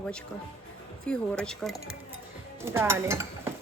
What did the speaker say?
Фігурочка. Далі.